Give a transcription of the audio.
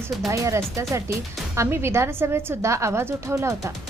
सुद्धा या रस्त्यासाठी आम्ही विधानसभेत सुद्धा आवाज उठवला होता.